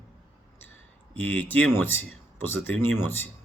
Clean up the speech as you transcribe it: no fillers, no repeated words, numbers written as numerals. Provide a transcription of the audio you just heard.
І ті емоції, позитивні емоції,